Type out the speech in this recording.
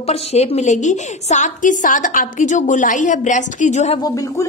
Shape मिलेगी। साथ के साथ आपकी जो गोलाई है ब्रेस्ट की जो है वो बिल्कुल।